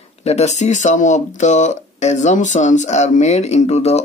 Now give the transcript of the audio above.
Let us see some of the assumptions are made into the